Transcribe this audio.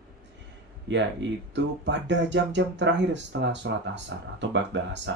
yaitu pada jam-jam terakhir setelah sholat asar atau ba'da asar.